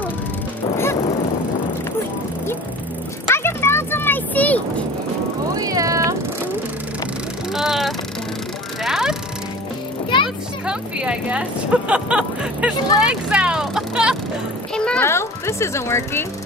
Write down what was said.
I can bounce on my seat. Oh yeah. Dad? Dad? Looks comfy, I guess. His leg's out. Hey, Mom. Well, this isn't working.